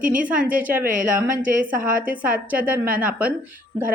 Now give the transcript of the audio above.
तिन्ही सांजेच्या वेळेला म्हणजे 6 ते 7च्या दरम्यान आपण.